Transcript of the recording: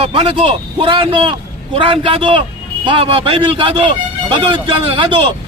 మనకు ఖురాన్ కాదు, బైబిల్ కాదు, భగవద్గీత కాదు.